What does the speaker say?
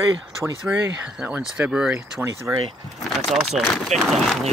23. That one's February 23. That's also Victor.